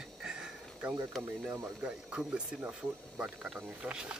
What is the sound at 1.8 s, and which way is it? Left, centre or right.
Speech, right.